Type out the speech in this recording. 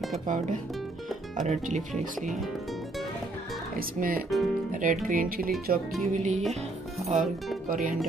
का पाउडर और red chilli flakes लिए हैं। इसमें red green chilli chop की हुई ली है और कोरिएंडर।